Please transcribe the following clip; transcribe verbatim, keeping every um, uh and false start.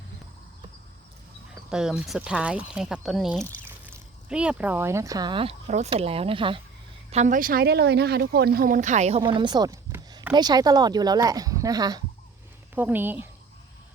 เติมสุดท้ายให้กับต้นนี้ เรียบร้อยนะคะรดเสร็จแล้วนะคะ ทำไว้ใช้ได้เลยนะคะ ทุกคนฮอร์โมนไข่ฮอร์โมนนมสด ได้ใช้ตลอดอยู่แล้วแหละนะคะ พวกนี้